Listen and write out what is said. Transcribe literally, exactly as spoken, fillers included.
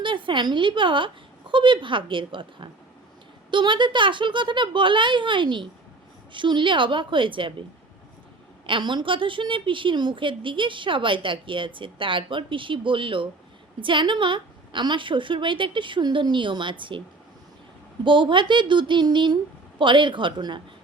Family পাওয়া খুবই ভাগ্যের কথা। তোমাদের তো আসল কথাটা বলাই হয়নি, শুনলে অবাক হয়ে যাবে। এমন কথা শুনে পিসির মুখের দিকে সবাই তাকিয়ে আছে। তারপর পিসি বলল, জানো মা, আমার শ্বশুরবাড়িতে একটা সুন্দর নিয়ম আছে। বৌভাতে দু তিন দিন পরের ঘটনা।